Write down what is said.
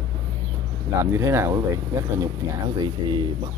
Làm như thế nào quý vị, rất là nhục nhã quý vị. Thì bất.